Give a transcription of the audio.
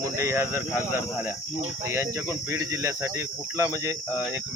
मुंडे ह्या जर खासदार झाल्या तर यांच्याकडून बीड जिल्ह्यासाठी कुठला म्हणजे एक